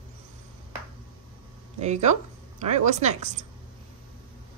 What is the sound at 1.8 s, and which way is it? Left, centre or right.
Speech, centre.